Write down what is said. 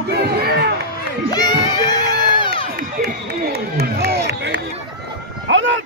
Hold on.